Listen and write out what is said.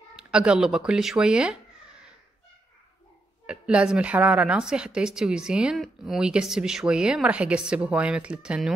اقلبه كل شوية، لازم الحرارة ناصية حتى يستوي زين ويقسب شوية، ما راح يقسب هواية مثل التنور.